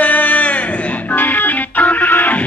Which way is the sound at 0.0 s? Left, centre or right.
Left.